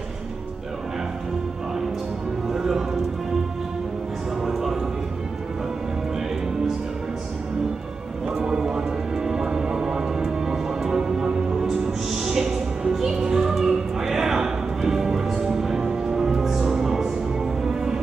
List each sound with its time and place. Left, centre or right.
2.5 s music: centre
4.5 s music: centre
8.4 s music: centre
11.0 s music: right
11.6 s music: centre